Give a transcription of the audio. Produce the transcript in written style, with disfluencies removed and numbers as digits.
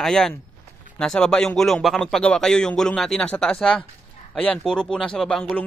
Ayan. Nasa baba yung gulong. Baka magpagawa kayo, yung gulong natin nasa taas ha. Ayan, puro po nasa baba ang gulong.